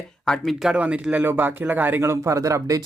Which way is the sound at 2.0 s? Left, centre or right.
Right.